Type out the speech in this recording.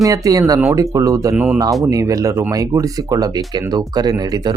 ಆತ್ಮೀಯತೆಯಿಂದ ನೋಡಿಕೊಳ್ಳುವುದನ್ನು ನಾವು ನೀವೆಲ್ಲರೂ ಮೈಗೂಡಿಸಿಕೊಳ್ಳಬೇಕೆಂದು ಕರೆ ನೀಡಿದರು.